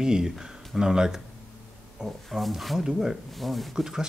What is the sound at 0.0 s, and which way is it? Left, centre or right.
Speech, centre.